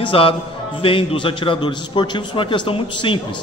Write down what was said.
Vem dos atiradores esportivos por uma questão muito simples.